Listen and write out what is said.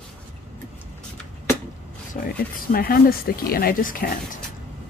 Sorry, my hand is sticky and I just can't.